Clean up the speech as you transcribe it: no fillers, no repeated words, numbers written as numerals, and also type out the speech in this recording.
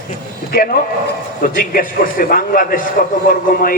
কেন? তো জিজ্ঞেস করছে বাংলাদেশ কত বর্গ মাইল?